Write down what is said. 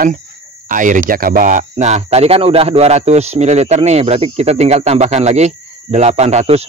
Air jakaba. Nah, tadi kan udah 200 ml nih, berarti kita tinggal tambahkan lagi 800.